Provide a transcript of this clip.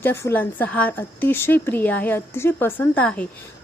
फुलांचा हार अतिशय प्रिय आहे, अतिशय पसंत आहे.